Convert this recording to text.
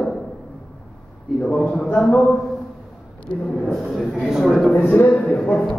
Y lo vamos anotando. Decidir sobre tu En silencio, por favor.